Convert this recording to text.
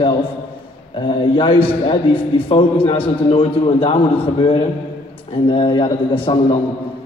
Zelf. Juist hè, die focus naar zo'n toernooi toe en daar moet het gebeuren. En ja, dat ik daar Sanne dan.